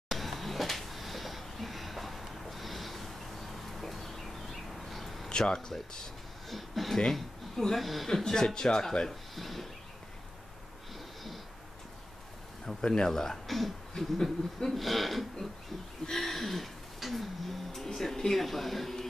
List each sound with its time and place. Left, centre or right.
0.1 s a sound: centre
5.4 s speech: centre
6.5 s speech: centre
8.1 s speech: centre
9.3 s speech: centre
12.6 s speech: left
13.5 s speech: centre
14.7 s music: centre